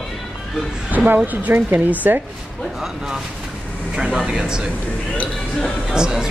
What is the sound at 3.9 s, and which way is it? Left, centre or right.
Speech, centre.